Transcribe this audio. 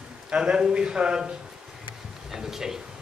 And then we had And a K.